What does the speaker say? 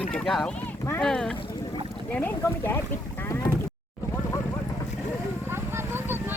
เก็บหญ้าแล้ว เออ เดี๋ยวนี้ก็ไม่จะให้ปิดตา